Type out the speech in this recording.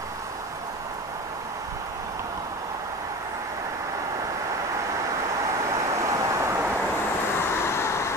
(no speech)